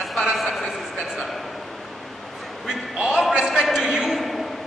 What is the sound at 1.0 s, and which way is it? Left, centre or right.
Speech, centre.